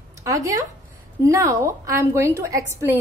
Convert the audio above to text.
आ गया? Now I am going to explain.